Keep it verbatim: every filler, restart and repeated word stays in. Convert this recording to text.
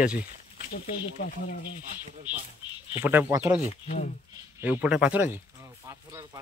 আছে উপরটা পাথর আছে, এই উপরটা পাথর আছে।